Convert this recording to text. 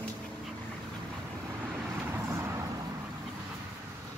(no speech)